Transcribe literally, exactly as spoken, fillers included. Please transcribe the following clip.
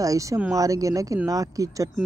ऐसे मारेंगे ना कि नाक की चटनी।